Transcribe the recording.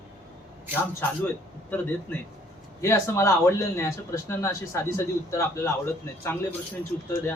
जाम चालू आहेत, उत्तर देत नाही. हे असं मला आवडलेलं नाही. अशा प्रश्नांना अशी साधी साधी उत्तर आपल्याला आवडत नाही. चांगले प्रश्नांची उत्तर द्या.